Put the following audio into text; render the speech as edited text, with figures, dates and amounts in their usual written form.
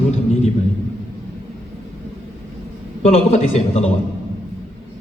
นู่นทำนี่ดีไหม ก็เราก็ปฏิเสธมาตลอด